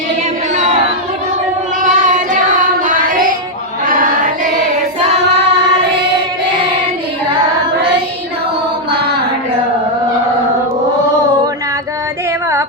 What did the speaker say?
એમનો કુટુંબ જમાડે, કાલે સવારે પેંડીલા ભાઈનો માંડવો. નાગદેવ.